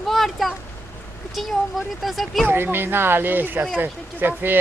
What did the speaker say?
Moartea! Cine a omorât o să fie omorât. Criminalii ăștia să fie.